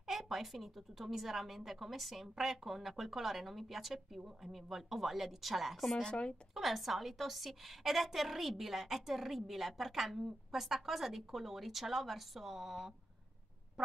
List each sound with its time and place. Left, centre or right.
0.0 s a woman's voice: centre
6.0 s speech: left
6.5 s a woman's voice: centre